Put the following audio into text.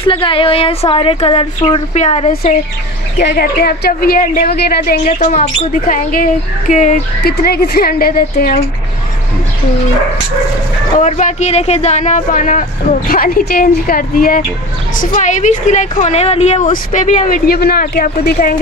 लगाए हुए हैं सारे कलरफुल प्यारे से, क्या कहते हैं। अब जब ये अंडे वगैरह देंगे तो हम आपको दिखाएंगे कि कितने कितने अंडे देते हैं अब। और बाकी देखे दाना पाना वो पानी चेंज कर दिया है। सफाई भी इसकी लाइक होने वाली है, वो उस पर भी हम वीडियो बना के आपको दिखाएंगे।